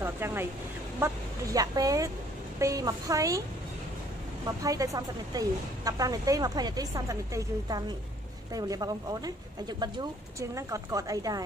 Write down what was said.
ចឹងហើយបិទរយៈពេលពី20ទៅ30នាទី15នាទី20នាទី30នាទីគឺតាមពេលវេលារបស់បងប្អូនណាហើយយើងបិទយូរជាងហ្នឹងក៏អត់អីដែរ។